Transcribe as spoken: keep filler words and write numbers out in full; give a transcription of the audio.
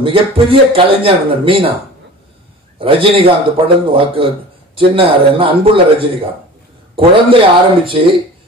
மிகப்பெரிய கலைஞர் மீனா. ரஜினிகாந்த் படம் வாக்கு சின்ன என்ன அன்புள்ள ரஜினிகாந்த் குழந்தை ஆரம்பிச்சு.